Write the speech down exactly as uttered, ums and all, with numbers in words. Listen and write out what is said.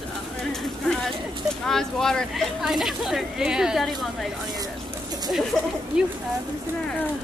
My eyes, my eyes watering. I know. There is a daddy long leg on your dress. You have.